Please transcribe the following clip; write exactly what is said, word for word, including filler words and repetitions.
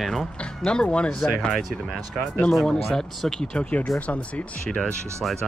Channel. Number one is that. Say hi to the mascot. That's number, number one is that Suki Tokyo drifts on the seats. She does. She slides on.